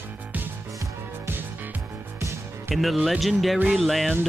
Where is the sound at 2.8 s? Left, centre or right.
Centre.